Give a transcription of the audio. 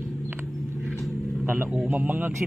Tala o mamangag si.